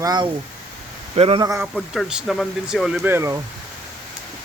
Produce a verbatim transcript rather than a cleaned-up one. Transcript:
Pero nakakapag-charge naman din si Oliver, oh.